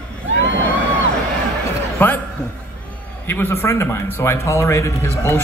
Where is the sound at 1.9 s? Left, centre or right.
Left.